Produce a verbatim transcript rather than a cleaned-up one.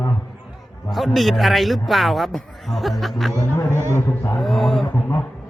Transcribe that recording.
เขาดีดอะไรหรือเปล่าครับ เข้าไปดูกันด้วยนะครับดูสงสารเขานะครับผมเนาะ